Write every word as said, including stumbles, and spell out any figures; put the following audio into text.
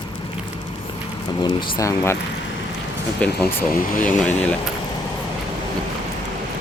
ทำบุญสร้างวัด มันเป็นของสงฆ์หรือยังไงนี่แหละ